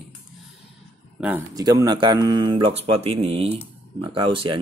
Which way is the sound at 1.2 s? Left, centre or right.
Centre.